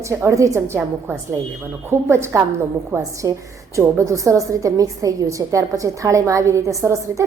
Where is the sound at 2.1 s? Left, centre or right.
Right.